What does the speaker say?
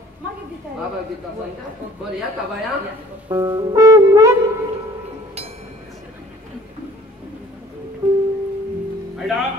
मागीर दिता. बाबा दिता सांगता. बरें, येता बाय. मॅडम.